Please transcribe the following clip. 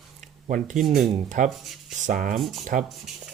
วันที่1/3/